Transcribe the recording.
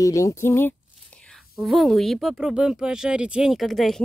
Беленькими. Валуи попробуем пожарить. Я никогда их